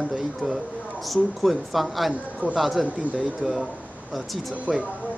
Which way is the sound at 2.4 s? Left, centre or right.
Right.